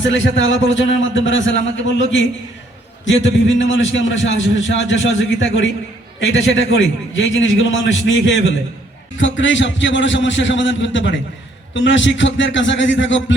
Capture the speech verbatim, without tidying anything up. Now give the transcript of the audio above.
রাসেলের সাথে আলাপ আলোচনার মাধ্যমে রাসেল আমাকে বললো কি, যেহেতু বিভিন্ন মানুষকে আমরা সাহায্য সাহায্য সহযোগিতা করি, এইটা সেটা করি, যেই জিনিসগুলো মানুষ নিয়ে খেয়ে ফেলে, শিক্ষকরাই সবচেয়ে বড় সমস্যার সমাধান করতে পারে। তোমরা শিক্ষকদের কাছাকাছি থাকো।